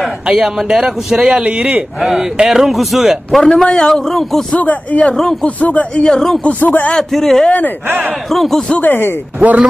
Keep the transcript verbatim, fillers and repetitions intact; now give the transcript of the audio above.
Ayaa Mandheere ku shirayaa la yidhi ee runku suga. War niman yahow, runku suga iyo runku suga iyo runku suga aad tiriheene, runku sugahe. War.